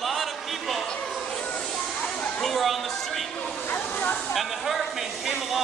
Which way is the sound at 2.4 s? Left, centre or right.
Centre.